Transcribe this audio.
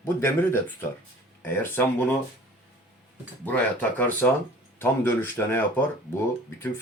Bu demiri de tutar. Eğer sen bunu buraya takarsan tam dönüşte ne yapar? Bu bütün